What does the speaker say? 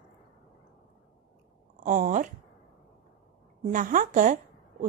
और नहाकर।